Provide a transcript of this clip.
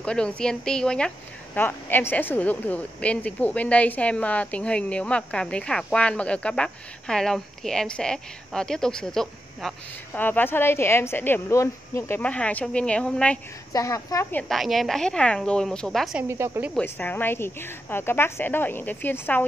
Qua đường GNT qua nhá. Đó, em sẽ sử dụng thử bên dịch vụ bên đây xem tình hình, nếu mà cảm thấy khả quan mà các bác hài lòng thì em sẽ tiếp tục sử dụng. Đó. Và sau đây thì em sẽ điểm luôn những cái mặt hàng trong phiên ngày hôm nay. Dạ, hàng Pháp hiện tại nhà em đã hết hàng rồi. Một số bác xem video clip buổi sáng nay thì các bác sẽ đợi những cái phiên sau.